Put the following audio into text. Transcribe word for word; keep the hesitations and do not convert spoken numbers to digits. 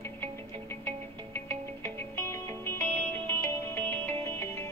(no speech)